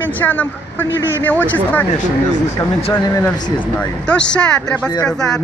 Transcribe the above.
Кам'янчанам фамілію, ім'я, отчество. Звісно, кам'янчани мене всі знають. То ще треба сказати.